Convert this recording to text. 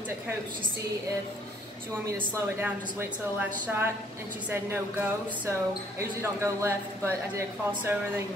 At coach to see if she wanted me to slow it down, just wait till the last shot, and she said no, go. So I usually don't go left, but I did a crossover, then